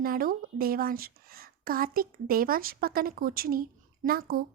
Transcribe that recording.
అన్నాడు దేవాంశ్. కార్తిక్ దేవాంశ్ పక్కన కూర్చుని, నాకు